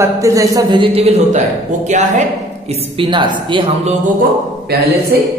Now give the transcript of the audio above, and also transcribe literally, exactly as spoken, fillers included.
पत्ते जैसा वेजिटेबल होता है, वो क्या है? स्पिनच। ये हम लोगों को पहले से।